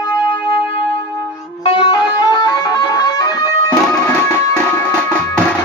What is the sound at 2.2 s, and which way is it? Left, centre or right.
Music, left.